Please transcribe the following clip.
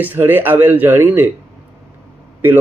સ્થળે આવેલ જાણીને પેલો.